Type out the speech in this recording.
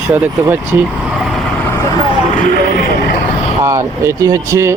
দেখতে পাচ্ছি। আর এটি হচ্ছে